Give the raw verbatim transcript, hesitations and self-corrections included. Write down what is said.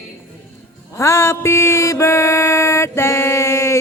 Happy birthday.